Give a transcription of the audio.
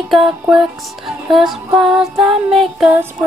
Our quirks, us paws that make us.